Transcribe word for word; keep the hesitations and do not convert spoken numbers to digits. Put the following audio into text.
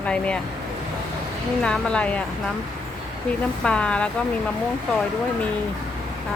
อะไรเนี่ย นี่น้ำอะไรอ่ะ น้ำพริกน้ำปลาแล้วก็มีมะม่วงซอยด้วยมี